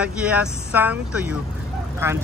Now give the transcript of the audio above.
屋さんという感じ。